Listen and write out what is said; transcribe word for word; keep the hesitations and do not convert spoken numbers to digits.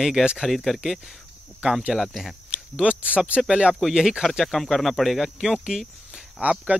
ही gas खरीद करके काम चलाते हैं। दोस्त, सबसे पहले आपको यही खर्चा कम करना पड़ेगा, क्योंकि आपका।